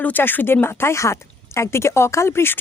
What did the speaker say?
আলু চাষিদের মাথায় হাত। একদিকে অকাল বৃষ্টি।